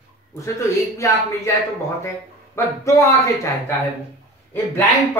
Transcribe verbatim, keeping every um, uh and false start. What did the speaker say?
उसे तो एक भी आंख मिल जाए तो बहुत है, बस दो आंखें चाहता है वो। A blind.